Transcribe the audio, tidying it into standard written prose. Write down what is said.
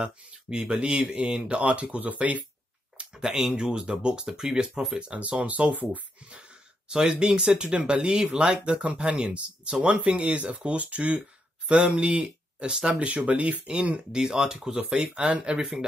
We believe in the articles of faith, the angels, the books, the previous prophets, and so on and so forth. So it's being said to them, believe like the companions. So one thing is, of course, to firmly establish your belief in these articles of faith and everything that